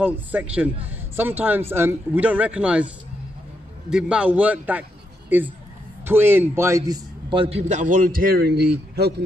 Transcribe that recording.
Section. Sometimes we don't recognize the amount of work that is put in by the people that are voluntarily helping.